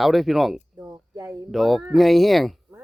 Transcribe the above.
าวเด้อพี่น้อง ดอกใหญ่ ดอกใหญ่แฮง